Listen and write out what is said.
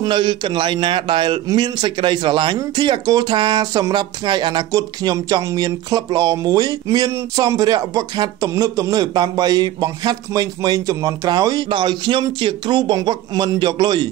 នៅកន្លែងណាដែលមានសេចក្តីស្រឡាញ់។ ធីអាកូថាសម្រាប់ថ្ងៃអនាគតខ្ញុំចង់មានក្លឹបល្អមួយ មានសម្ភារៈហ្វឹកហាត់ទំនើបទំនើបដើម្បីបង្ហាត់ក្មេងៗជំនាន់ក្រោយ ដោយខ្ញុំជាគ្រូបង្វឹកមិនយកលុយ។